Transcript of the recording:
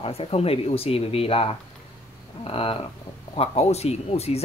Nó sẽ không hề bị ù xì, bởi vì là hoặc có ù xì cũng ù xì.